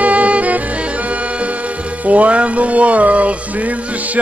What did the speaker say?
When the world seems to